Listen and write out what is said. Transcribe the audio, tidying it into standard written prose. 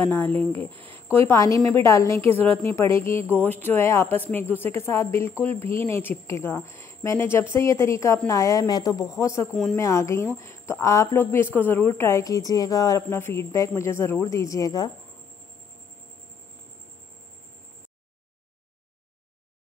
बना लेंगे। कोई पानी में भी डालने की ज़रूरत नहीं पड़ेगी। गोश्त जो है आपस में एक दूसरे के साथ बिल्कुल भी नहीं चिपकेगा। मैंने जब से ये तरीका अपनाया है मैं तो बहुत सुकून में आ गई हूँ। तो आप लोग भी इसको ज़रूर ट्राई कीजिएगा और अपना फ़ीडबैक मुझे ज़रूर दीजिएगा।